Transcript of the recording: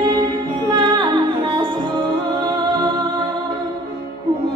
만나서.